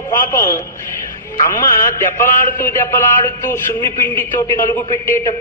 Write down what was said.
కోపం. అమ్మ దెబ్బలాడుతూ దెబ్బలాడుతూ సున్నిపిండితోటి నలుగు పెట్టేటప్పుడు.